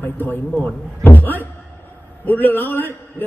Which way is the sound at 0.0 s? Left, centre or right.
Left.